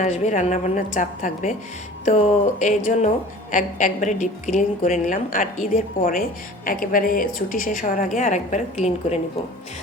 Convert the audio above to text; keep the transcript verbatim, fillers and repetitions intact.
আসবে, রান্নাবান্নার চাপ থাকবে, তো এই জন্য এক একবারে ডিপ ক্লিন করে নিলাম। আর ঈদের পরে একেবারে ছুটি শেষ হওয়ার আগে আর একবার ক্লিন করে নিব।